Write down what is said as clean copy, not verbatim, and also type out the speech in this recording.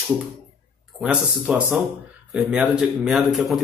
Desculpa. Com essa situação, foi merda que aconteceu.